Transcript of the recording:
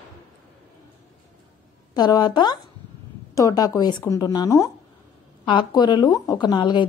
తర్వాత తోటాకు వేసుకుంటున్నాను. ఆకుకూరలు ఒక 4-5.